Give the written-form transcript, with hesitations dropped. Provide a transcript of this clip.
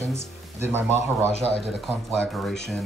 I did my Maharaja, I did a conflagration.